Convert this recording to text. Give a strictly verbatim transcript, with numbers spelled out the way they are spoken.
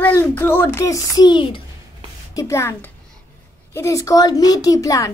Will grow this seed. The plant. It is called methi plant.